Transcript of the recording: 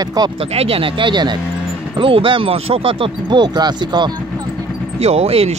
Kaptak, egyenek, egyenek. A ló benn van sokat, ott bóklászik a... Jó, én is.